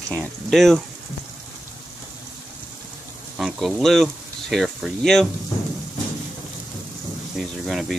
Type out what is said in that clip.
Can't do. Uncle Lou is here for you. These are going to be